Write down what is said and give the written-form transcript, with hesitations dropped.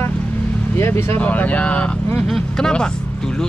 Dia bisa martabak. Kenapa? Bos dulu.